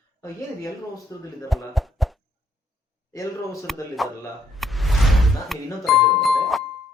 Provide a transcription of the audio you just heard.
ಏನಿದೆ, ಎಲ್ಲರೂ ಅವಸರದಲ್ಲಿದ್ದಾರಲ್ಲ, ಎಲ್ಲರೂ ಅವಸರದಲ್ಲಿದ್ದಾರಲ್ಲ. ಅದನ್ನ ನೀವು ಇನ್ನೊಂದು ಥರ ಹೇಳೋದಾದ್ರೆ.